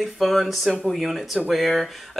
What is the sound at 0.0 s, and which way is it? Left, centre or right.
Speech, centre.